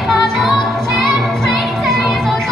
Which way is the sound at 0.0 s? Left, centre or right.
Centre.